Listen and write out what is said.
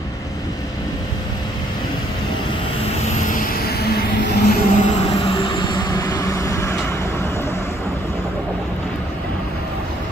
(no speech)